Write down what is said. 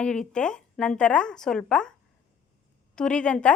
ಹಿಡಿಯುತ್ತೆ. ನಂತರ ಸ್ವಲ್ಪ ತುರಿದಂಥ.